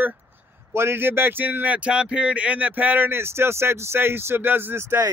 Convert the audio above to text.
What he did back then in that time period and that pattern, it's still safe to say he still does this day.